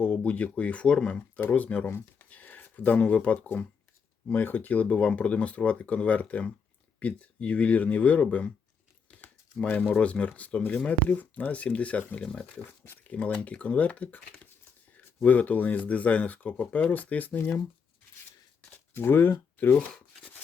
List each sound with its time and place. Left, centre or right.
0.0 s speech: left
1.4 s speech: left
9.2 s crumpling: left
9.9 s speech: centre
18.9 s speech: left
19.9 s a sound: centre